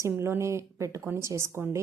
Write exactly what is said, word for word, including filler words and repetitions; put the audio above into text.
సిమ్లోనే పెట్టుకొని చేసుకోండి.